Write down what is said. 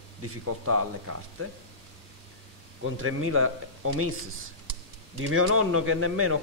Difficoltà alle carte, con 3000 omissis di mio nonno che nemmeno.